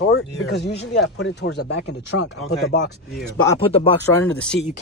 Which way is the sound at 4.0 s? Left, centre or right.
Centre.